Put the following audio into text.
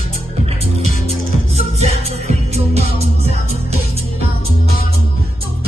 Sometimes I think about the time I posted on the bottom.